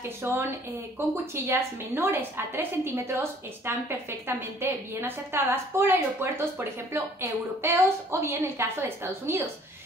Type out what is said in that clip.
Que son con cuchillas menores a 3 centímetros están perfectamente bien aceptadas por aeropuertos, por ejemplo, europeos o bien el caso de Estados Unidos.